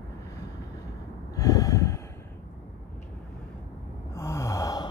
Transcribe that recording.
Oh.